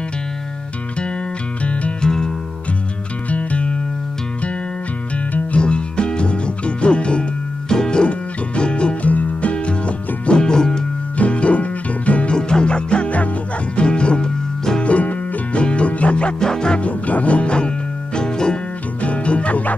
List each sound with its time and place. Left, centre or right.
1.6 s music: left
2.0 s music: centre
3.3 s music: left
5.6 s music: left
9.0 s music: left; by 10.8 s centre
11.1 s music: left
12.4 s music: left
14.8 s music: left
16.3 s music: centre
16.8 s music: left; by 18.6 s centre
18.9 s music: left